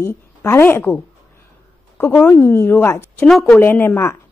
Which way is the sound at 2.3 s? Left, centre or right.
Left.